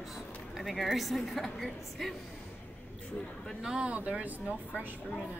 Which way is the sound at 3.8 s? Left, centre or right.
Right.